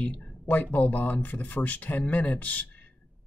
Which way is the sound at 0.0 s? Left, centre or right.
Left.